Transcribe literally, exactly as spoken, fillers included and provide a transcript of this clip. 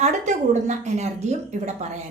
അടുത്ത് കൂടുന്ന എനർജിയും ഇവിടെ പറയാൻ.